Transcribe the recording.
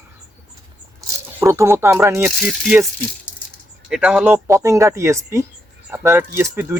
প্রথমত আমরা নিয়েছি টিএসপি, এটা হলো পতেঙ্গা টিএসপি। আপনারা টিএসপি 2